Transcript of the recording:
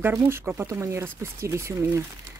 Гармошку, а потом они распустились у меня.